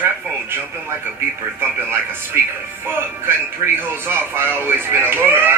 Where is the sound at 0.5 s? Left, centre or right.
Right.